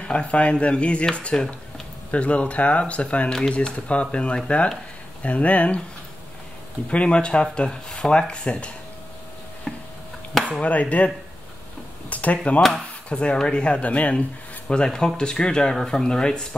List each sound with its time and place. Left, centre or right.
0.0 s speech: centre
6.9 s speech: centre
9.7 s chopping: centre
10.6 s speech: left
12.1 s speech: left